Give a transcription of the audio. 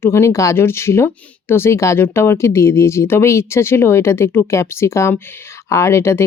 একটুখানি গাজর ছিল, তো সেই গাজরটাও আর কি দিয়ে দিয়েছি। তবে ইচ্ছা ছিল এটাতে একটু ক্যাপসিকাম আর এটাতে।